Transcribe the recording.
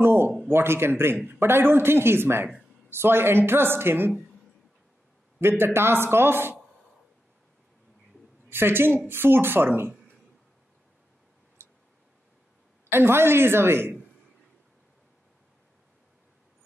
Know what he can bring, but I don't think he's mad. So I entrust him with the task of fetching food for me. And while he is away,